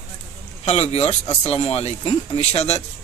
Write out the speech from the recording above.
Hello viewers, আসসালামু আলাইকুম। আমি সাদা।